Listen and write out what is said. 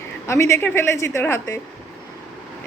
আমি দেখে ফেলেছি তোর হাতে।